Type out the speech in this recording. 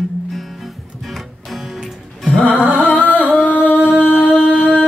हाँ।